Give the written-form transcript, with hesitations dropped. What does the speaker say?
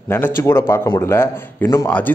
நினச்சி கூட பார்க்க முடியல. இன்னும் அஜித்.